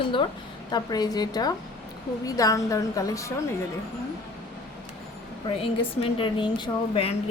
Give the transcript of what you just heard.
সুন্দর। তারপরে এই যে এটা খুবই দারুণ দারুণ কালেকশন, এই যে দেখুন। তারপরে এঙ্গেজমেন্টের রিং সহ ব্যান্ড।